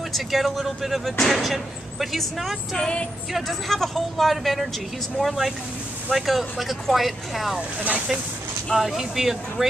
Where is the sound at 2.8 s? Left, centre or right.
Centre.